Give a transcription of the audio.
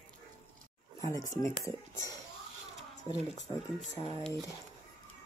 Now let's mix it. That's what it looks like inside.